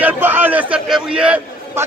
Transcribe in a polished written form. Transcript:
Ariel pa ale 7 fevriye, pa.